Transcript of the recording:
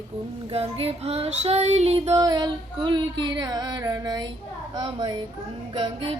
কোন গাঙ্গে ভাসাইলি দয়াল কুল কিনারা নাই, আমায় কোন গাঙ্গে।